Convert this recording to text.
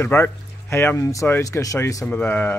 Bro. Hey, so I'm just going to show you some of the